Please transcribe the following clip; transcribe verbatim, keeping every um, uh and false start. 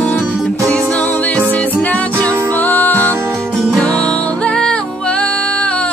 And please know this is not your fault. And all I